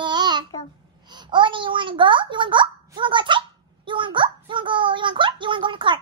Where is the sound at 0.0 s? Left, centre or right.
Centre.